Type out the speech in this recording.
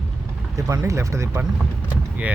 తిప్పండి, లెఫ్ట్ తిప్పండి.